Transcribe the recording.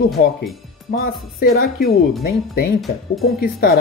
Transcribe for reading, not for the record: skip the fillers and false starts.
Do hóquei. Mas será que o Nem Tenta o conquistará?